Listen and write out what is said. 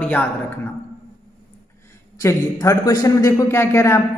याद रखना। चलिए थर्ड क्वेश्चन में देखो क्या कह रहा है आपको।